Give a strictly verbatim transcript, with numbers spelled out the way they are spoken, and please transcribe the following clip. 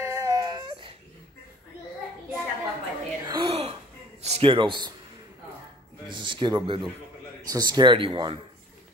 Skittles. This is Skittle Biddle. It's a scaredy one.